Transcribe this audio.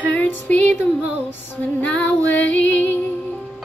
Hurts me the most when I wake.